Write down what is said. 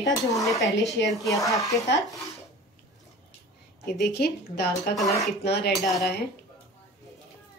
जो हमने पहले शेयर किया था आपके साथ। ये देखिए दाल का कलर कितना रेड आ रहा है।